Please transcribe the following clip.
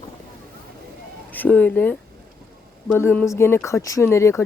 Şöyle balığımız gene kaçıyor. Nereye kaçıyor?